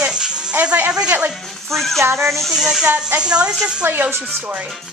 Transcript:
If I ever get, like, freaked out or anything like that, I can always just play Yoshi's Story.